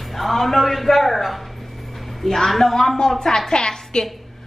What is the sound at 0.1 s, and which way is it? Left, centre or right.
A woman's voice, centre.